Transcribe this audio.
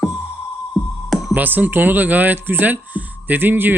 Basın tonu da gayet güzel. Dediğim gibi.